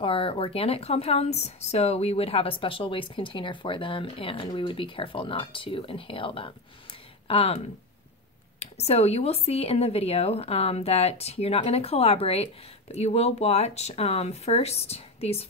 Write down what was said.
are organic compounds, so we would have a special waste container for them and we would be careful not to inhale them. So you will see in the video that you're not going to collaborate, but you will watch first these